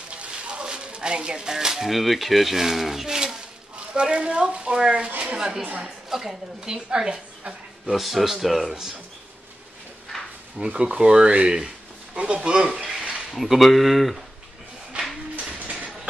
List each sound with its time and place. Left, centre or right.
0.1 s a woman's voice: right
6.0 s a woman's voice: centre
6.9 s a woman's voice: right
7.8 s speech: centre
10.6 s speech: right
12.7 s speech: centre
13.3 s speech: centre